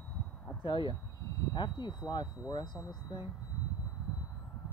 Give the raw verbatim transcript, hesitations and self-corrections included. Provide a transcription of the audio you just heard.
I tell you, after you fly four S on this thing,